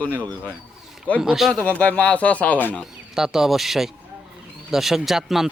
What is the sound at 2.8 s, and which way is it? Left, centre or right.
A man's voice, centre.